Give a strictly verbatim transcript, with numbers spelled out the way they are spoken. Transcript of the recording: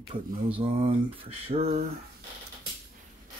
Putting those on for sure.